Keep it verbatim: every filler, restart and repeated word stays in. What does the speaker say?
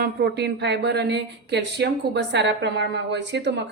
Protein, fibre અને calcium ખૂબ જ સારા પ્રમાણમાં હોય છે. તો.